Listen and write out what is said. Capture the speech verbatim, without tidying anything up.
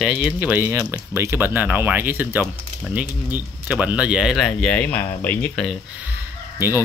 Sẽ dính cái bị bị cái bệnh là nội ngoại ký sinh trùng, mà những cái bệnh nó dễ ra dễ mà bị nhất là những con.